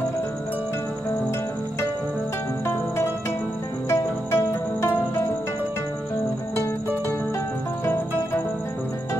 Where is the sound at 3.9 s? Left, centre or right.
Left.